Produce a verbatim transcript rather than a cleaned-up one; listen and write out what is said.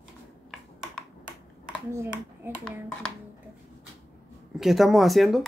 Miren, el flan finito. ¿Qué estamos haciendo?